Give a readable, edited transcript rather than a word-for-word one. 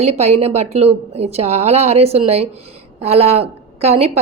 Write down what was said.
మళ్ళీ పైన బట్టలు చాలా ఆరేసి ఉన్నాయి అలా. కానీ.